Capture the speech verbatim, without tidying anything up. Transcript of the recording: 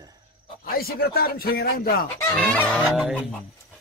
아이, 시끄럽다. 좀 조용해라, 임다. 아이.